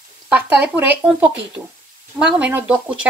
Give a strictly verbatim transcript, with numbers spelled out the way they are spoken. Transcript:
Pasta de puré un poquito, más o menos dos cucharadas.